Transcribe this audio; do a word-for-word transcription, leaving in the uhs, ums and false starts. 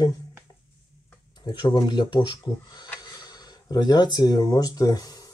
Якщо вам для пошуку радіації, ви можете.